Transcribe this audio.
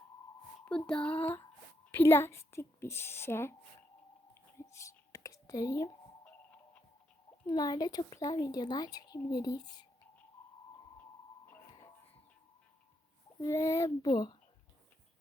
Bu da plastik bir şişe. Göstereyim. Bunlarla çok güzel videolar çekebiliriz. Ve bu.